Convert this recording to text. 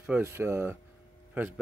First.